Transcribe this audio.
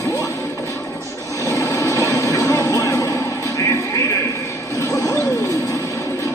Defeated.